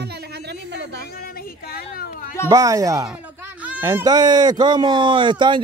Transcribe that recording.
Alejandra a mí me lo da. Vaya. Entonces, ¿cómo están?